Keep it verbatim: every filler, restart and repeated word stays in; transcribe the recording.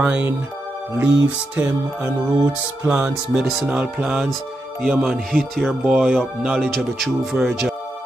Leaf, stem and roots, plants, medicinal plants. Yeah man, hit your boy up, Knowledgeable True Virgin.